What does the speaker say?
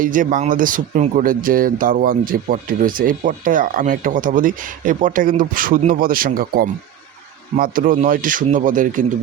এই যে বাংলাদেশ সুপ্রিম কোর্টের যে দারোয়ান যে পদটি রয়েছে, এই পদটায় আমি একটা কথা বলি, এই পদটা কিন্তু শূন্য পদের সংখ্যা কম, মাত্র 9টি শূন্য পদের কিন্তু।